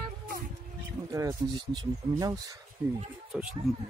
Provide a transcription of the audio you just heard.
Ну, вероятно, здесь ничего не поменялось. И точно не.